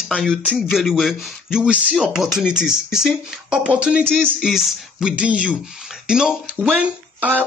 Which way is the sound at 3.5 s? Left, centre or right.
Right.